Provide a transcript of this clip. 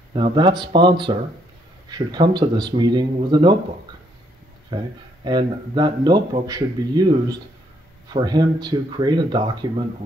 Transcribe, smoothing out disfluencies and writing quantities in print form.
Now that sponsor should come to this meeting with a notebook, okay? And that notebook should be used for him to create a document,